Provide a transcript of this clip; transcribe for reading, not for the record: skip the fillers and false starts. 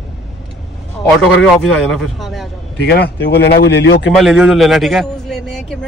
Auto करके office आ जाना फिर। हाँ, मैं आ जाऊंगी। ठीक है ना, तेरे को लेना कोई ले लियो, किमा ले लियो जो लेना, ठीक है। शूज लेने हैं।